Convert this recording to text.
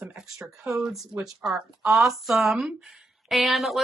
Some extra codes, which are awesome. And